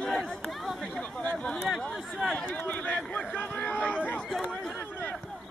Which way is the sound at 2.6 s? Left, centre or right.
Left.